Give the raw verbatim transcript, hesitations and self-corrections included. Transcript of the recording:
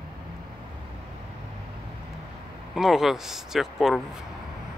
Много с тех пор.